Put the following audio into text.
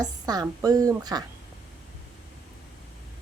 สามปลื้มค่ะ